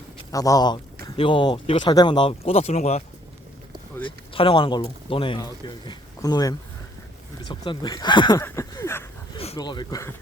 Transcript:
야, 나 이거 잘 되면 나 꽂아주는 거야. 어디? 촬영하는 걸로. 너네. 아, 오케이 오케이. 군호엠. 우리 적잔데. 너가 몇 거야?